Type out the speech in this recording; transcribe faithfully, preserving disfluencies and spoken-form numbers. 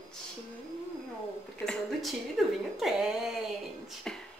Quentinho, porque eu sou do time do vinho quente.